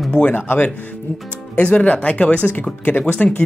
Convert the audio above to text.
Buena. A ver, es verdad, hay cabezas que te cuestan